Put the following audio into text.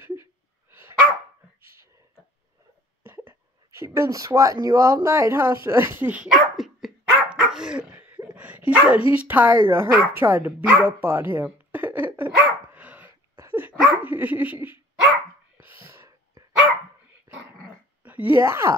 She's been swatting you all night, huh, Sonny? He said he's tired of her trying to beat up on him. Yeah.